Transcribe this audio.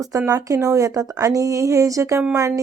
नुसतं नाकी नऊ येतात. आणि हे जे काही मांडणी.